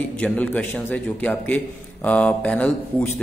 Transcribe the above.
General questions है जो कि आपके पैनल पूछते।